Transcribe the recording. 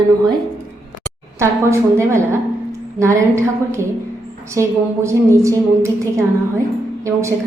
হয়। তারপর সন্ধেবেলা নারায়ণ ঠাকুরকে সেই গম্বুজের নিচে মন্দির থেকে আনা হয় এবং সেখানে।